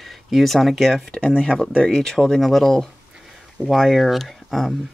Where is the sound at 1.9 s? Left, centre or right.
Centre.